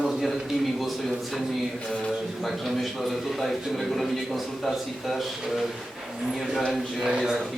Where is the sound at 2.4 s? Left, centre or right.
Centre.